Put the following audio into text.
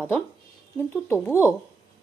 কিন্তু তবুও।